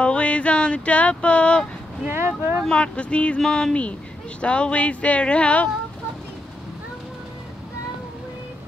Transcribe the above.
Always on the double, never Marcos needs mommy. She's always there to help.